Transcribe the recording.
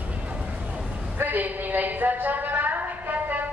Good evening, ladies and gentlemen. Captain.